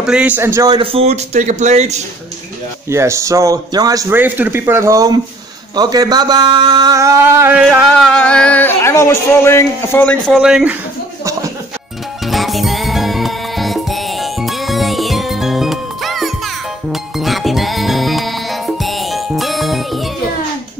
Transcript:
Please enjoy the food. Take a plate. Yes, so jongens, wave to the people at home. Okay, bye-bye. I'm almost falling, falling, falling. Happy birthday to you. Happy birthday to you.